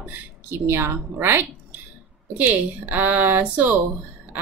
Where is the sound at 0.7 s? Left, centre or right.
Right.